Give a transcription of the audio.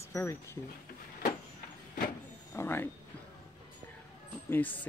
Very cute. All right. Let me see.